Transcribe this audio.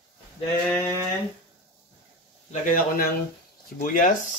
Then, lagay ako ng sibuyas.